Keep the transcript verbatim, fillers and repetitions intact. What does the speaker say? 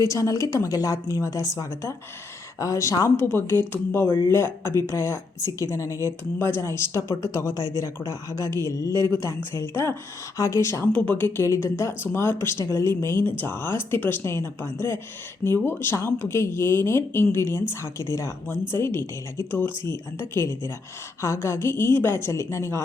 ಚಾನಲ್ಗೆ ತಮಗೆಲ್ಲ ಆತ್ಮೀಯವಾದ ಸ್ವಾಗತ. ಶಾಂಪು ಬಗ್ಗೆ ತುಂಬ ಒಳ್ಳೆಯ ಅಭಿಪ್ರಾಯ ಸಿಕ್ಕಿದೆ ನನಗೆ. ತುಂಬ ಜನ ಇಷ್ಟಪಟ್ಟು ತಗೋತಾ ಇದ್ದೀರಾ ಕೂಡ. ಹಾಗಾಗಿ ಎಲ್ಲರಿಗೂ thanks ಹೇಳ್ತಾ, ಹಾಗೆ ಶಾಂಪು ಬಗ್ಗೆ ಕೇಳಿದಂಥ ಸುಮಾರು ಪ್ರಶ್ನೆಗಳಲ್ಲಿ ಮೇಯ್ನ್ ಜಾಸ್ತಿ ಪ್ರಶ್ನೆ ಏನಪ್ಪ ಅಂದರೆ, ನೀವು ಶಾಂಪುಗೆ ಏನೇನು ಇಂಗ್ರೀಡಿಯೆಂಟ್ಸ್ ಹಾಕಿದ್ದೀರಾ, ಒಂದ್ಸರಿ ಡೀಟೇಲಾಗಿ ತೋರಿಸಿ ಅಂತ ಕೇಳಿದ್ದೀರಾ. ಹಾಗಾಗಿ ಈ ಬ್ಯಾಚಲ್ಲಿ ನನಗೆ.